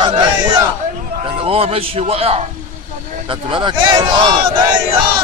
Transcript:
عند أخويا، وهو ماشي وقع، خدت بالك، على الأرض.